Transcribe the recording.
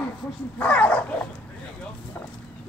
Push him towards. Push him. There you go.